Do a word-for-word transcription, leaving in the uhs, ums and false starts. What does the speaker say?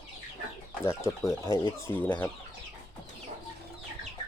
อยากจะเปิดให้ FC นะครับ